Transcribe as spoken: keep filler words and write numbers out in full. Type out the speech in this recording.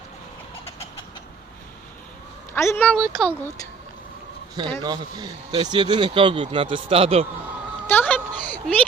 Ale mały kogut. No, to jest jedyny kogut na te stado. Trochę mi.